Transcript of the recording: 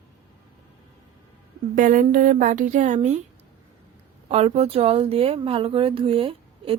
ব্লেন্ডারের বাটিটা আমি অল্প জল দিয়ে ভালো করে ধুয়ে।